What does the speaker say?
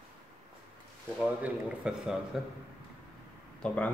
وهذه الغرفة الثالثة. طبعا.